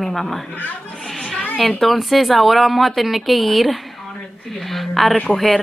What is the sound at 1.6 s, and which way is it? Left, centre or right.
Speech, centre.